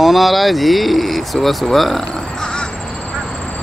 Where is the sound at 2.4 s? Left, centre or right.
Centre.